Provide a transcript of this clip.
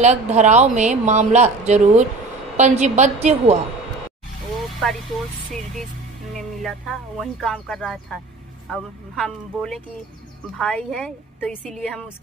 अलग धाराओं में मामला जरूर पंजीबद्ध हुआ। वो परितोष शिरडी में मिला था, वहीं काम कर रहा था। अब हम बोले कि भाई है तो इसीलिए हम।